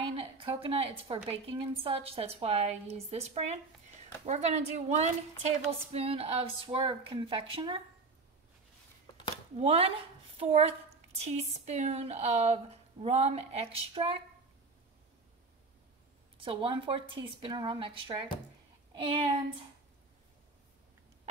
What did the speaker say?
Coconut. It's for baking and such. That's why I use this brand. We're going to do 1 tablespoon of Swerve Confectioner, 1/4 teaspoon of rum extract. So 1/4 teaspoon of rum extract, and